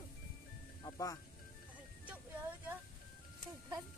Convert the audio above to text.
Apa? Hancur ya udah.